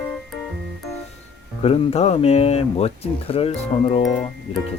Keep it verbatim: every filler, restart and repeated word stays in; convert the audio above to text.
그런 다음에 멋진 틀을 손으로 이렇게.